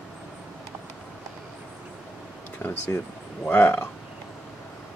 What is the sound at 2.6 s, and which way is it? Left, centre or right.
Speech, left.